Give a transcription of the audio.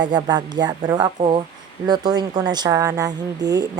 Bagya. Pero ako, lutuin ko na siya na hindi.